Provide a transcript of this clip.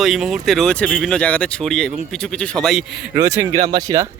এই মুহূর্তে রয়েছে বিভিন্ন জায়গাতে ছড়িয়ে এবং পিছু পিছু সবাই রয়েছেন গ্রামবাসীরা।